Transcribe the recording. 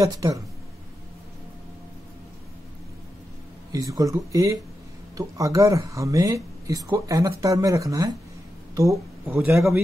Term is equal to a। तो अगर हमें इसको nth term में रखना है तो हो जाएगा भाई।